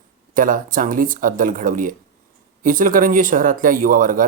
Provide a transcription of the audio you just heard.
त्याला चांगलीच अद्दल घडवली आहे. इचलकरंजी शहरातल्या युवा वर्गात.